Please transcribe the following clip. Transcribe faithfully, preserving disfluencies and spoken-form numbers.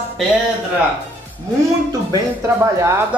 Pedra muito bem trabalhada.